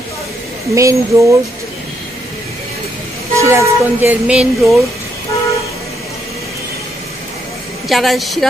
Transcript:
Main road, সিরাজগঞ্জের main road. যারা